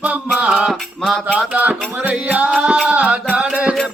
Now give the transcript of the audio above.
మా తాత కుమరయ్యా దాడే.